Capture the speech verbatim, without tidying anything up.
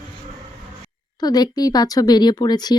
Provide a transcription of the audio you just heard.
তো দেখতেই পাচ্ছ বেরিয়ে পড়েছি।